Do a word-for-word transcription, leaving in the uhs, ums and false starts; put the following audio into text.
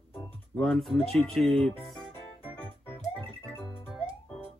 Run from the Cheep Cheeps.